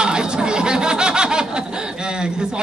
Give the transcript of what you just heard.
이쪽이. 예, 그래서.